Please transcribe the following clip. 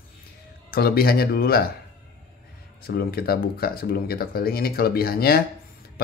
Kelebihannya dulu lah sebelum kita buka, sebelum kita coiling. Ini kelebihannya.